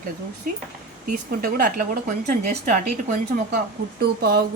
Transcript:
ఇట్లా చూసి తీసుకుంటే కూడా అట్లా కూడా కొంచెం జస్ట్ అటు ఇటు కొంచెం ఒక కుట్టు పావు.